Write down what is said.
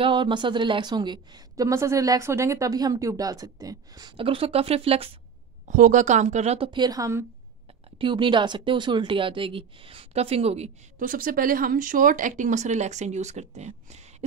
और muscles relax होंगे। जब मसल्स रिलैक्स हो जाएंगे तभी हम ट्यूब डाल सकते हैं। अगर उसका कफ रिफ्लेक्स होगा काम कर रहा तो फिर हम ट्यूब नहीं डाल सकते, उसे उल्टी आ जाएगी, कफिंग होगी। तो सबसे पहले हम short acting muscle relaxant use करते हैं।